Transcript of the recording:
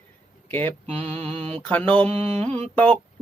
เก็บ ขนมตก